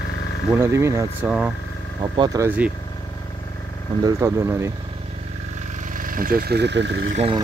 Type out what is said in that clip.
Bună dimineața! A patra zi în Delta Dunării. Îmi cer scuze pentru zgomot.